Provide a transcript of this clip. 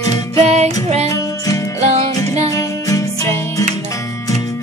Pay rent, long night, strange man.